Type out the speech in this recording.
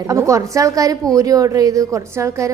അപ്പോൾ കുറച്ച് ആൾക്കാർ പൂരി ഓർഡർ ചെയ്തു, കുറച്ച് ആൾക്കാർ.